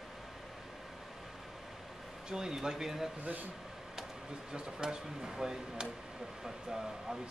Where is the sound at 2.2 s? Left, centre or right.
Centre.